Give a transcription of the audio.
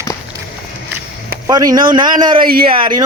પણ એનો ના ના રહી યાર, એનો.